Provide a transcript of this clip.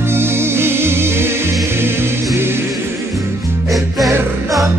Mí, eternamente.